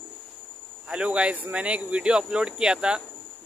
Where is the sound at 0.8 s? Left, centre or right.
Centre.